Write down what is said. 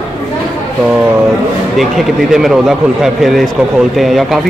तो देखिए कितनी देर में रोज़ा खुलता है, फिर इसको खोलते हैं। या काफ़ी।